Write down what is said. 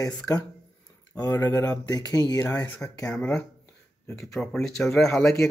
इसका। और अगर आप देखें ये रहा इसका कैमरा जो कि प्रॉपरली चल रहा है। हालांकि।